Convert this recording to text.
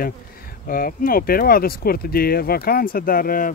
Nu, o perioadă scurtă de vacanță, dar.